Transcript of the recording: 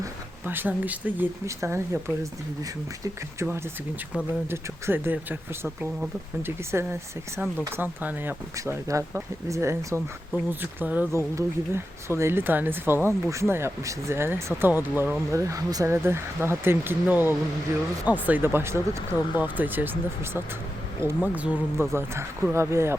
Başlangıçta 70 tane yaparız diye düşünmüştük. Cumartesi gün çıkmadan önce çok sayıda yapacak fırsat olmadı. Önceki sene 80-90 tane yapmışlar galiba. Bize en son domuzcuklara da olduğu gibi son 50 tanesi falan boşuna yapmışız yani. Satamadılar onları. Bu sene de daha temkinli olalım diyoruz. Az sayıda başladık. Bakalım bu hafta içerisinde fırsat olmak zorunda zaten. Kurabiye.